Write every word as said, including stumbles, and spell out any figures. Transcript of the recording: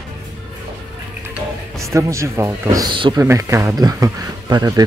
Estamos de volta ao supermercado para ver.